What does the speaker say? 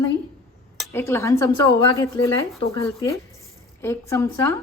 नाही. एक लहान चमचा ओवा घेतलेला आहे, तो घालते. एक चमचा.